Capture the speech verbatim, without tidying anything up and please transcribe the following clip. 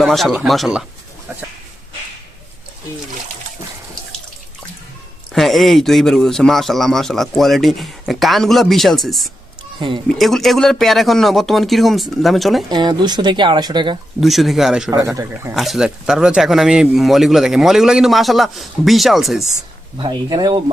মাশাআল্লাহ মাশাআল্লাহ। আচ্ছা। হ্যাঁ, এই তো এইবার বলছে মাশাআল্লাহ মাশাআল্লাহ, কোয়ালিটি কানগুলো বিশাল সাইজ। হ্যাঁ। এগুলো এগুলোর পেয়ার এখন বর্তমান কিরকম দামে চলে? দুশো থেকে আড়াইশো টাকা। দুশো থেকে আড়াইশো টাকা। আড়াইশো টাকা, হ্যাঁ। আচ্ছা যাক, তারপর হচ্ছে এখন আমি মলিগুলো দেখি। মলিগুলো কিন্তু মাশাআল্লাহ বিশাল সাইজ। ভাই, এখানে।